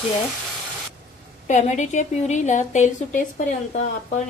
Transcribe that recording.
आहे. टोमॅटोच्या प्युरीला तेल सुटेसपर्यंत आपण.